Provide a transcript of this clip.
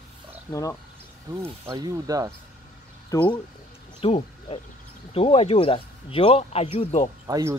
No, no. Tú ayudas. Tú ayudas. Yo ayudo.